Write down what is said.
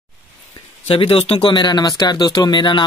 सभी दोस्तों को मेरा नमस्कार। दोस्तों मेरा नाम